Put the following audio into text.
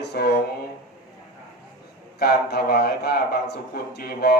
สงส์ การถวายผ้าบังสุกุลจีว